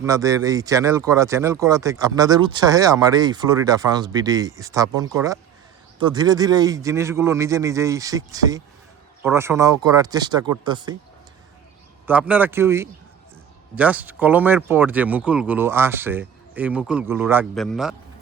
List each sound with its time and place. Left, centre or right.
0.0 s speech: centre
12.0 s speech: centre